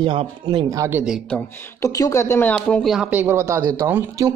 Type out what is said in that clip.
यहाँ नहीं, आगे देखता हूँ। तो क्यों कहते हैं, मैं आप लोगों को यहाँ पे एक बार बता देता हूँ क्यों।